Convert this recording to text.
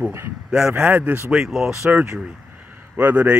That have had this weight loss surgery, whether they